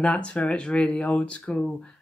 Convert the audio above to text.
That's where it's really old school.